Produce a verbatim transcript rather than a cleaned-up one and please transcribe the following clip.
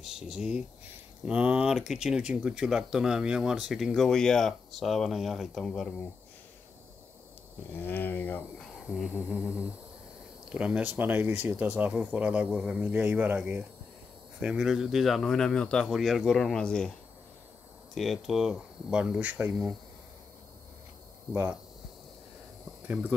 আর kitchen উচিন কিচ্ছু লাগতো না, আমি আমার সিটিং বইয়া চা বানাইয়া খাইতাম পারবো। There we go. তোরা মেস বানাই দিছি, ওটা সাফ করা লাগবো ফ্যামিলি আইবার আগে। ফ্যামিলি যদি জানোই না আমি ওটা করিয়ার ঘরের মাঝে, তে তো বান্ডুস খাইমু বা।